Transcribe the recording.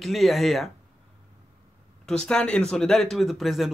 Clear here to stand in solidarity with President.